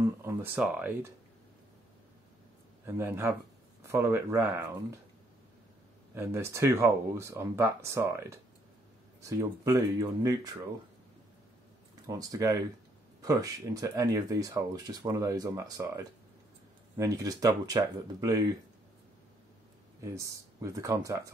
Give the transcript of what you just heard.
On the side, and then follow it round, and there's two holes on that side. So your blue, your neutral, wants to go push into any of these holes, just one of those on that side. And then you can just double check that the blue is with the contact.